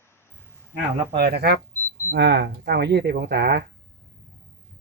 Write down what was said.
อ้าวเราเปิดนะครับ ตั้งไว้20 องศา